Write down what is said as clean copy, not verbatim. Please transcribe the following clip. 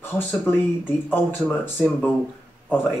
Possibly the ultimate symbol of a